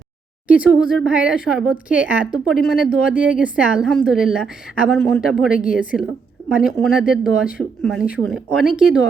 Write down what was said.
কিছু হুজুর ভাইরা শরবত খেয়ে এত পরিমাণে দোয়া দিয়ে গেছে, আলহামদুলিল্লাহ আমার মনটা ভরে গিয়েছিল। মানে ওনাদের দোয়া মানে শুনে অনেকেই দোয়া।